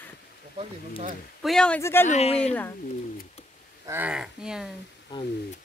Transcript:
我帮你们拍。不用这个芦苇了。哎。呀。嗯。